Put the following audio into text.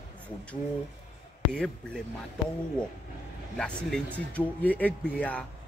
Voduwo ke ye blematɔwo wɔ le asi le ŋuti dzo ye egbea.